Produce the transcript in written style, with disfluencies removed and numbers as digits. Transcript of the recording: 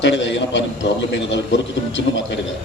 ಮಾತಾಡಿದೆ, ಏನಪ್ಪ ನಿಮ್ಮ ಪ್ರಾಬ್ಲಮ್ ಏನದ, ಬರೋಕ್ಕಿಂತ ಮುಂಚೆನೂ ಮಾತಾಡಿದೆ.